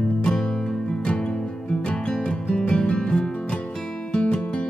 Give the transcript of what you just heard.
(no speech)